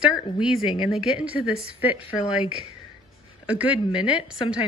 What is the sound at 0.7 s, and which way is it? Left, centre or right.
A woman's voice, centre.